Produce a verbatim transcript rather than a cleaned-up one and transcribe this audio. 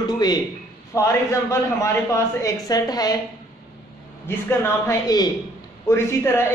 To A. For example, हमारे पास एक set है जिसका नाम है ए और इसी तरह।